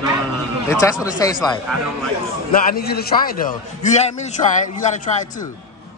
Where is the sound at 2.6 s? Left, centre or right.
Left.